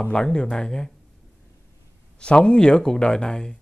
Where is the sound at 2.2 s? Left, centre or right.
Centre.